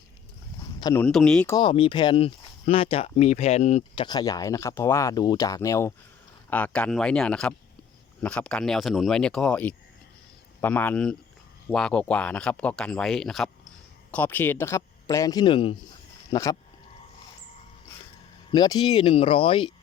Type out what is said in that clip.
ถนนตรงนี้ก็มีแผนน่าจะมีแผนจะขยายนะครับ เพราะว่าดูจากแนว กันไว้เนี่ยนะครับ กันแนวถนนไว้เนี่ยก็อีก ประมาณ วากว่าๆนะครับ ก็กันไว้นะครับ ขอบเขตนะครับ แปลงที่1นะครับ เนื้อที่